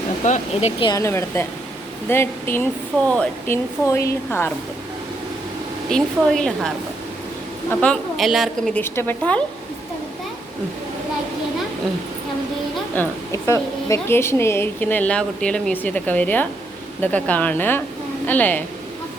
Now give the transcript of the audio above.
അപ്പോൾ ഇതൊക്കെയാണ് ഇവിടുത്തെ. ഇത് ടിൻഫോയിൽ ഹാർബർ, ടിൻഫോയിൽ ഹാർബർ. അപ്പം എല്ലാവർക്കും ഇത് ഇഷ്ടപ്പെട്ടാൽ ഇഷ്ടപ്പെട്ട ലൈക്ക് ചെയ്യണം, കമന്റ് ചെയ്യണം. ഇപ്പോൾ വെക്കേഷൻ ഇരിക്കുന്ന എല്ലാ കുട്ടികളും മ്യൂസിയത്തൊക്കെ വരിക, ഇതൊക്കെ കാണുക, അല്ലേ?